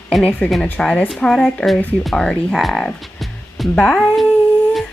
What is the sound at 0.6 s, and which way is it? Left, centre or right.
A woman's voice, centre.